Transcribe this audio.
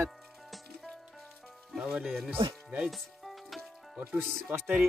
तपाईँले हेर्नुहोस् गाइज, भटुस कसरी।